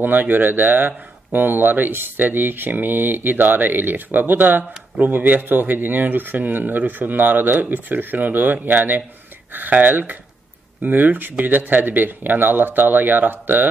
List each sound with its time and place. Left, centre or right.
0.0 s speech: right